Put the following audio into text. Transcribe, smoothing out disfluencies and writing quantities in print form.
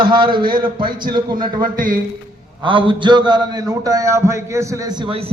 16,000 పైచిలుకున్నటువంటి ఆ ఉద్యోగాలని 150 కేసులేసి వైసీపీ.